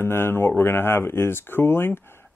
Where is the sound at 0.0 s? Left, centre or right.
Left.